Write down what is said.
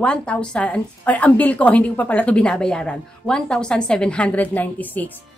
1,000, or ang bill ko, hindi ko pa pala ito binabayaran, 1,796.